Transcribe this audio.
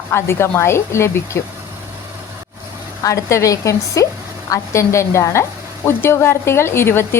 അധികമായി ലഭിക്കും. അടുത്ത വേക്കൻസി അറ്റൻഡന്റ് ആണ്. ഉദ്യോഗാർത്ഥികൾ 20.